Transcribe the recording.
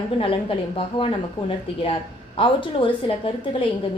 நலன்களையும் பகவான் நமக்கு உணர்த்துகிறார். அவற்றுள் ஒரு சில கருத்துக்களை இங்கு.